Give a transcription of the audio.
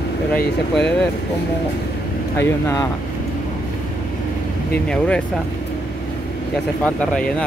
Pero ahí se puede ver cómo hay una línea gruesa que hace falta rellenar.